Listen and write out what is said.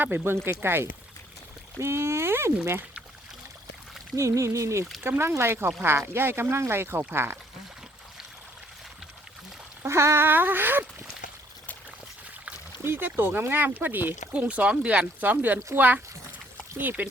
ไปเบิ่งใกล้ๆแม่นี่แม่ นี่นี่นี่นี่กำลังไล่เข้าผายายกำลังไล่เข้าผา ปาด มีแต่ตัวงามๆพอดี กุ้ง2 เดือน2 เดือนกว่า นี่เป็น